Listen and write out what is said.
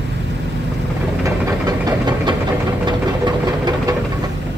(no speech)